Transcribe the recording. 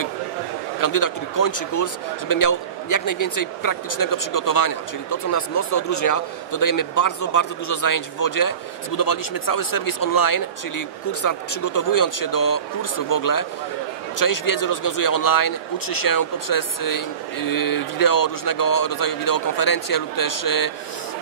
Kandydat, który kończy kurs, żeby miał jak najwięcej praktycznego przygotowania, czyli to, co nas mocno odróżnia, to dajemy bardzo, bardzo dużo zajęć w wodzie. Zbudowaliśmy cały serwis online, czyli kursant, przygotowując się do kursu w ogóle, część wiedzy rozwiązuje online, uczy się poprzez wideo, różnego rodzaju wideokonferencje lub też